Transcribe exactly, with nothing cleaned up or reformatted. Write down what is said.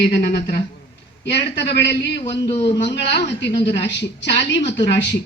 ಇದೆ ನನ್ನ ಹತ್ರ. ಎರಡು ಥರ ಬೆಳೆಯಲ್ಲಿ ಒಂದು ಮಂಗಳ ಮತ್ತು ಇನ್ನೊಂದು ರಾಶಿ, ಚಾಲಿ ಮತ್ತು ರಾಶಿ.